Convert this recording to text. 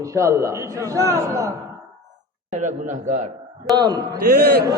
ইনশাআল্লাহ। এরা গুনাহগার। ঠিক।